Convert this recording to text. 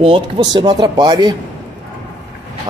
Ponto que você não atrapalhe.